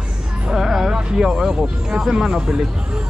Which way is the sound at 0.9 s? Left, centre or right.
Centre.